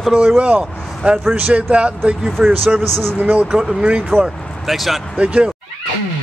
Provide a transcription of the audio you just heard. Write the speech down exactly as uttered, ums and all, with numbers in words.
Definitely will. I appreciate that, and thank you for your services in the Marine Corps. Thanks, John. Thank you.